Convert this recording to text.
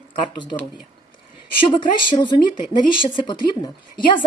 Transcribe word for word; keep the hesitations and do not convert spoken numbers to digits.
карту здоров'я. Щоби краще розуміти, навіщо це потрібно, я